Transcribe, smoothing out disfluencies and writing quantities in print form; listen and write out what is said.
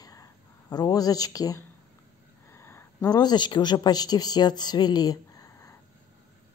Розочки. Но розочки уже почти все отцвели.